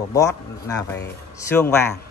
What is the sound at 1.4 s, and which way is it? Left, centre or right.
Speech, centre.